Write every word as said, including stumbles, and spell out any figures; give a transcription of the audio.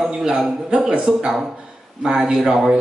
Bao nhiêu lần rất là xúc động mà vừa rồi.